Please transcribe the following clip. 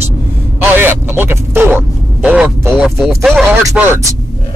Oh yeah, I'm looking for four. Four, four, four, four orange birds.